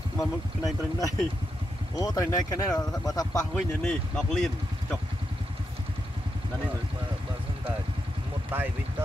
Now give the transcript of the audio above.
មកមុខខ្នែងត្រីណៃអូត្រីណៃខាងនេះបើថាប៉ះវិញនេះ10លានចុះដល់នេះ បើសិនតែមុតដៃវិញ។